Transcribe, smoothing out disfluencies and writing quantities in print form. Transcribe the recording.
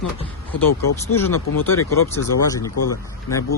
Ходовка обслужена, по моторі, коробці зауважень ніколи не було.